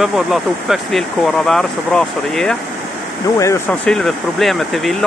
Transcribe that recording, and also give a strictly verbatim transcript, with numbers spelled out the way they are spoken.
Å la oppvekstvilkåra være så bra som de er. Nå er jo sannsynligvis problemet til.